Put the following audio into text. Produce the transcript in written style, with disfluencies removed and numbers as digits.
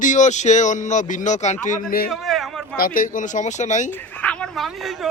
যদিও সে অন্য ভিন্ন কান্ট্রির মেয়ে, তাতে কোনো সমস্যা নাই। আমার মামি।